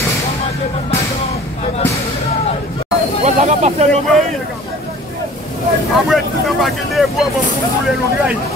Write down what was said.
Wè sa k ap pase nan peyi. Apre 10 an pa gen de bwa ban m pou m boule Lonbraj.